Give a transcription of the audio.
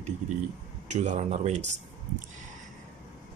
Degree to the runner vanes.